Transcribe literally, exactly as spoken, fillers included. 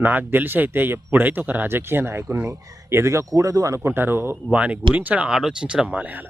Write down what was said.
నాకు తెలిసి అయితే ఎప్పుడైతే ఒక రాజకీయ నాయకుడిని ఎదగకూడదు అనుకుంటారో వాని గురించి ఆలోచించడం మానేయాలి.